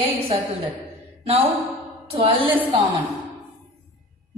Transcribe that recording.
You circle that. Now 12 is common.